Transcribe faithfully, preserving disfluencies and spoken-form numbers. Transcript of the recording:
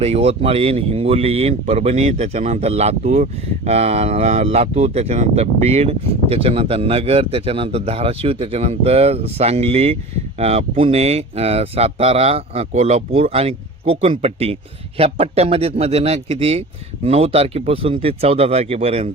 यवतमाळ येईन, हिंगोली येईन, परभणी, त्याच्यानंतर लातूर अं, लातूर, त्याच्यानंतर बीड, त्याच्यानंतर नगर, त्याच्यानंतर धाराशिव, त्याच्यानंतर सांगली, अं, पुणे, अं, सातारा, अं, कोल्हापूर आणि कोकणपट्टी. ह्या पट्ट्यामध्येच मध्ये ना किती नऊ तारखेपासून ते चौदा तारखेपर्यंत.